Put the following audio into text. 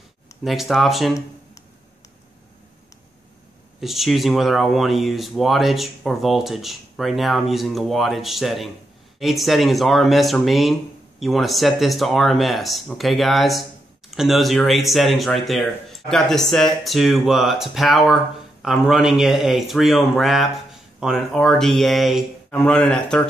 Next option is choosing whether I want to use wattage or voltage. Right now I'm using the wattage setting. Eighth setting is RMS or mean. You want to set this to RMS, okay guys? And those are your 8 settings right there. I've got this set to power. I'm running it a 3 ohm wrap on an RDA. I'm running at